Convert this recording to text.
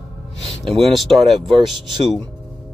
And we're going to start at verse 2.